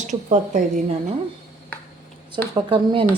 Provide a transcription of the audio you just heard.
ಅಷ್ಟು ಉಪ್ಪು ಹಾಕ್ತಾಯಿದ್ದೀನಿ ನಾನು, ಸ್ವಲ್ಪ ಕಮ್ಮಿ.